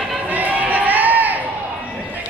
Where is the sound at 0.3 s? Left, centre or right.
Right.